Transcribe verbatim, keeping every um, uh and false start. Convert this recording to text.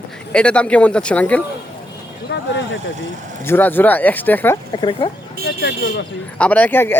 এটার দাম কেমন যাচ্ছেন আঙ্কেল? জোড়া জোড়া, এক্সট্রা একটা এক একটা আবার এক এক।